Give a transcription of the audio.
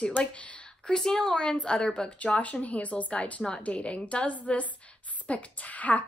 Like, Christina Lauren's other book, Josh and Hazel's Guide to Not Dating, does this spectacularly.